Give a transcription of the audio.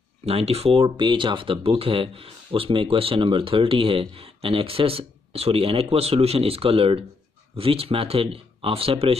94 page of the book है, उसमें question number 30 है। An aqueous solution is coloured, which method of separation।